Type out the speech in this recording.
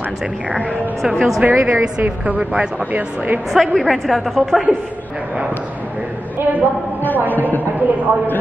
One's in here. So it feels very, very safe COVID-wise, obviously. It's like we rented out the whole place. Yeah, wow, this is great. Anyways, welcome to the winery. I think it's all your